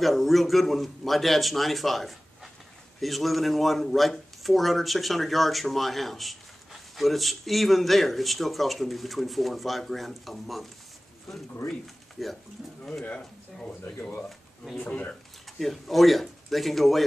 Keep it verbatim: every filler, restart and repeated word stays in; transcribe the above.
Got a real good one. My dad's ninety-five. He's living in one right four hundred, six hundred yards from my house. But it's even there, it's still costing me between four and five grand a month. Good grief. Yeah, Oh, yeah. Oh, and they go up from there. yeah. Oh, yeah. They can go way